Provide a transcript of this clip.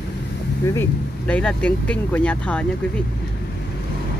Quý vị, đấy là tiếng kinh của nhà thờ nha quý vị.